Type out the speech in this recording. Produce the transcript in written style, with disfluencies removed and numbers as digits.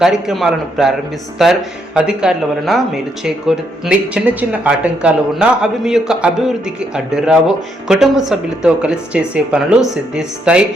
కార్యక్రమాలను ప్రారంభిస్తారు. అధికారుల వలన మేలు చేకూరుతుంది. చిన్న చిన్న ఆటంకాలు ఉన్నా అవి మీ యొక్క అభివృద్ధికి అడ్డురావు. కుటుంబ సభ్యులతో కలిసి చేసే పనులు సిద్ధిస్తాయి.